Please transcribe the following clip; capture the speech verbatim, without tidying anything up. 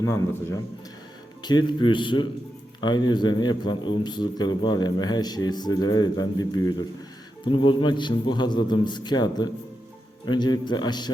Bunu anlatacağım. Kilit büyüsü aile üzerine yapılan olumsuzlukları bağlayan ve her şeyi size delalet eden bir büyüdür. Bunu bozmak için bu hazırladığımız kağıdı öncelikle aşağı